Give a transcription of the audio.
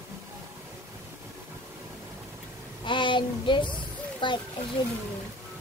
And there's like a hidden room.